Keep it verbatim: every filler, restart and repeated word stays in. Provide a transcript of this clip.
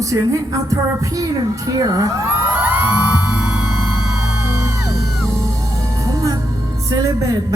เสียงให้อาทรพีหนึ่งทีเหรอ เขามา celebrate.